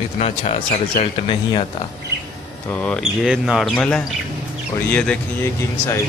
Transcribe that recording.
इतना अच्छा सा रिज़ल्ट नहीं आता। तो ये नॉर्मल है और ये देखें ये किंग साइज़।